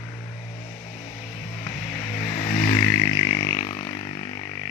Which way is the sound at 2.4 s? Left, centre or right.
Left.